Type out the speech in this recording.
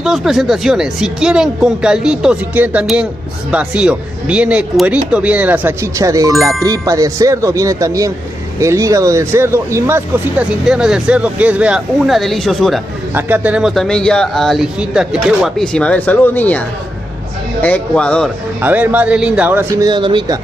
Dos presentaciones, si quieren con caldito, si quieren también vacío. Viene cuerito, viene la salchicha de la tripa de cerdo, viene también el hígado del cerdo y más cositas internas del cerdo, que es, vea, una deliciosura. Acá tenemos también ya a Lijita, que qué guapísima. A ver, salud, niña. Ecuador. A ver, madre linda, ahora sí me dio Normita.